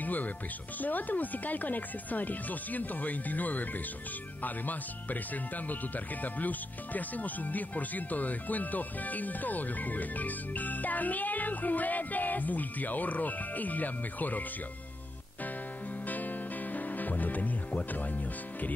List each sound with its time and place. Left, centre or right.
0.0 s speech: left
16.1 s music: left